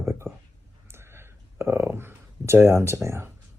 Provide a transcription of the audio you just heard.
ಬೇಕು. ಜಯ ಆಂಜನೇಯ.